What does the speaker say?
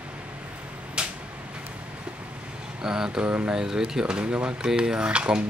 Tôi hôm nay giới thiệu đến các bác cái combo.